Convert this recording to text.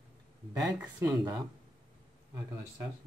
Bel kısmında arkadaşlar.